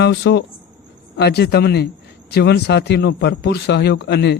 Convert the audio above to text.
બનાવશો. આજે તમને જીવનસાથીનો ભરપૂર સહયોગ અને